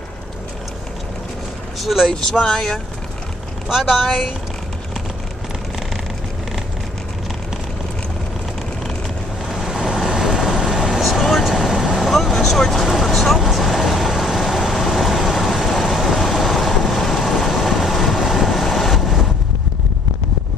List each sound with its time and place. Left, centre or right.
1.8 s speech: centre
2.4 s speech: centre
3.6 s speech: centre
9.5 s vehicle: centre
12.1 s vehicle: centre